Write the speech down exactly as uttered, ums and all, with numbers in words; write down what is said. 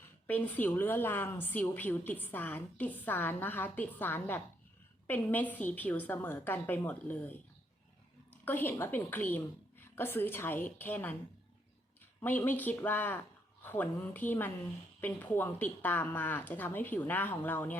เป็นสิวเรื้อรัง สิวผิวติดสาร ติดสารนะคะ ติดสารแบบเป็นเม็ดสีผิวเสมอกันไปหมดเลย ก็เห็นว่าเป็นครีม ก็ซื้อใช้แค่นั้น ไม่ไม่คิดว่าผลที่มันเป็นพวงติดตามมา จะทำให้ผิวหน้าของเราเนี่ย